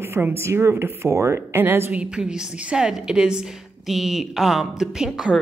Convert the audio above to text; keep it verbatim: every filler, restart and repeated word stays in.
From zero to four, and as we previously said, it is the, um, the pink curve.